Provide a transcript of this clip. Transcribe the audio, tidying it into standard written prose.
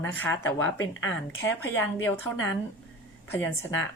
นะคะ แต่ว่าเป็นอ่านแค่พยางค์เดียวเท่านั้น พยัญชนะ